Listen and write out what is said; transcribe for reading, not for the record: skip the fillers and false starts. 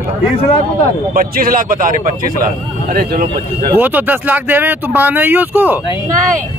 30 लाख बता रहे, 25 लाख बता रहे, 25 लाख। अरे चलो 25 लाख। वो तो 10 लाख दे रहे हैं, तुम मान रही हो उसको? नहीं।